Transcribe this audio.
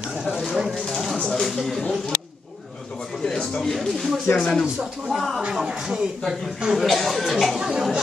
Pierre Nanou.